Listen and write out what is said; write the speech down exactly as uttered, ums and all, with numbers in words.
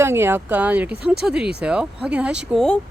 약간 이렇게 상처들이 있어요. 확인하시고.